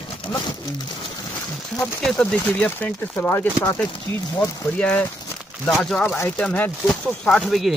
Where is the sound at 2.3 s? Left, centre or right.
Left.